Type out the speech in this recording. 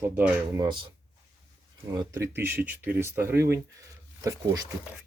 Складає у нас 3400 гривень. Також тут.